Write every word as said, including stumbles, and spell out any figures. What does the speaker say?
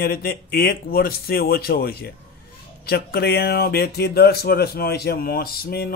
રીતે એક વર્ષથી ઓછો હોય છે. ચક્રીયનો બેથી દસ વર્ષનો હોય છે. મોસમીનો.